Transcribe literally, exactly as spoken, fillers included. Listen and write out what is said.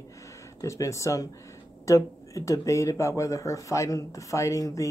There's been some de- debate about whether her fighting fighting the